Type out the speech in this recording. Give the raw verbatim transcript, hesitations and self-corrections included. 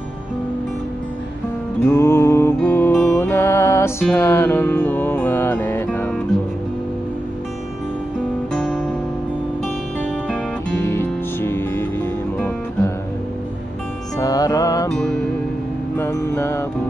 누구나 사는 동안에 한번 잊지 못할 사람을 만나고.